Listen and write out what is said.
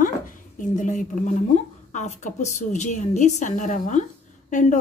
ఇందులో ఇప్పుడు మనము హాఫ్ కప్పు సూజీ అండి, సన్న రవ్వ, 2.